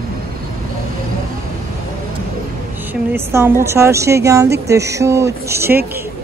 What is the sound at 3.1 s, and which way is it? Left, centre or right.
Speech, centre.